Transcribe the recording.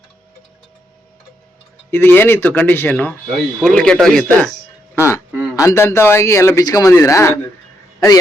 ಇದು ಏನಿತ್ತು condition? Full ಕೆಟ್ಟೋಗಿತ್ತಾ? ಹಾಂ, ಹಂತ ಹಂತವಾಗಿ ಎಲ್ಲ ಬಿಚ್ಕೊಂಬಂದಿದ್ರಾ? ಅದು.